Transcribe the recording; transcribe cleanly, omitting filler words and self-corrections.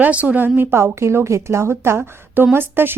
सुरण मी पाव किलो घेतला होता, तो मस्त.